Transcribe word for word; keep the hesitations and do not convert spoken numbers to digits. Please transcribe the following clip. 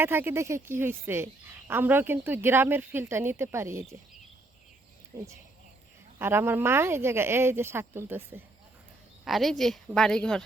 থাকি দেখে কি হয়েছে, আমরাও কিন্তু গ্রামের ফিলটা নিতে পারি। এই যে এই যে আর আমার মা এই জায়গায় এই যে শাক তুলতেছে, আর এই যে বাড়িঘর।